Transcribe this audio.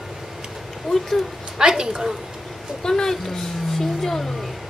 置いとアイテムかな。置かないと死んじゃうのに。